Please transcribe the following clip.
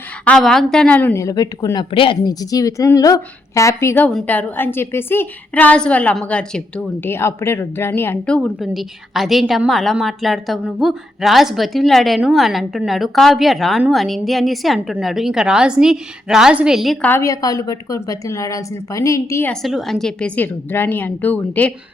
ఆ వాగ్దానాలు నిలబెట్టుకున్నప్పుడే అది నిజ జీవితంలో హ్యాపీగా ఉంటారు అని చెప్పేసి రాజు వాళ్ళ అమ్మగారు చెప్తూ ఉంటే అప్పుడే రుద్రాణి అంటూ ఉంటుంది, అదేంటమ్మా అలా మాట్లాడతావు నువ్వు, రాజు బతిమలాడాను అని అంటున్నాడు, కావ్య రాను అనింది అనేసి అంటున్నాడు. ఇంకా రాజు వెళ్ళి కావ్య కాళ్ళు పట్టుకొని బతిమలాడాల్సిన పని ఏంటి అసలు అని చెప్పేసి రుద్రాణి అంటూ ఉంటే.